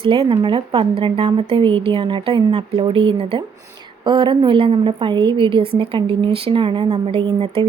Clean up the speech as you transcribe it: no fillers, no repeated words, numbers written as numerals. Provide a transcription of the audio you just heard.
നമ്മൾ 12-ാമത്തെ വീഡിയോ ആണ് കേട്ടോ ഇന്ന് അപ്ലോഡ് ചെയ്യുന്നത്. വേറൊന്നുമില്ല, നമ്മുടെ പഴയ വീഡിയോസിന്റെ കണ്ടിന്യൂഷനാണ് നമ്മുടെ ഇന്നത്തെ.